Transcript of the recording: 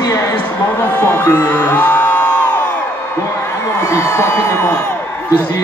Ass motherfuckers. Boy, I'm gonna be fucking them up. To see.